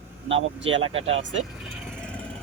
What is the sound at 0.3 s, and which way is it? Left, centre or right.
Speech, right.